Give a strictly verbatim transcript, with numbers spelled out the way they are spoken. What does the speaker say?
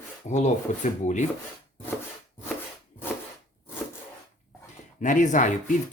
головку цибулі. Нарізаю пів.